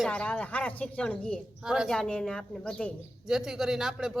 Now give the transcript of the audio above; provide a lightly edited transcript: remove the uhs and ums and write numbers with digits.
સારા આવે, સારા શિક્ષણ દે પ્રજાને ને આપને બધાયને. જેથી કરીને આપણે.